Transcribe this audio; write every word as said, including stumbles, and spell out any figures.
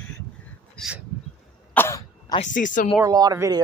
I see some more lot of videos.